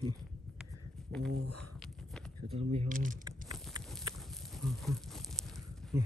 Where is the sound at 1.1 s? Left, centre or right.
Centre.